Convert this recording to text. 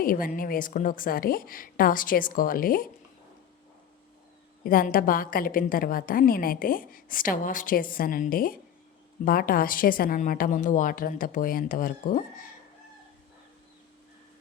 ఇవన్నీ వేసుకుని ఒకసారి టాస్ చేసుకోవాలి. ఇదంతా బాగా కలిపిన తర్వాత నేనైతే స్టవ్ ఆఫ్ చేస్తానండి. బాగా టాస్ చేశాను అనమాట, ముందు వాటర్ అంతా పోయేంత వరకు.